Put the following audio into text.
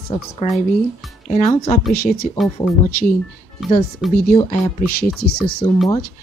Subscribing, and I want to appreciate you all for watching this video. I appreciate you so, so much.